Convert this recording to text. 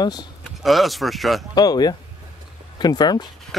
Oh, that was first try. Oh, yeah. Confirmed?